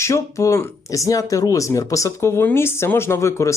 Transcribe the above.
Щоб зняти розмір посадкового місця, можна використати